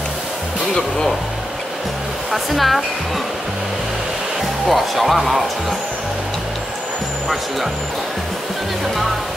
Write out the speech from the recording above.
真的不错。好吃吗？嗯。哇，小辣蛮好吃的，快吃啊！这是什么？